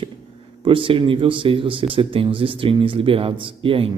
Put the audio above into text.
Por ser nível 6, você tem os streamings liberados e ainda.